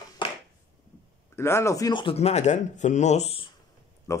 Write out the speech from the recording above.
الآن لو في نقطة معدن في النص، لو.